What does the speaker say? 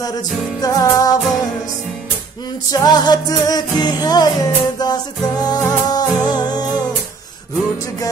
Sir झुकता बस, चाहत की है ये दास्तां। रूठ।